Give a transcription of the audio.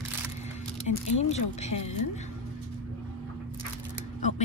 An angel pin. Oh,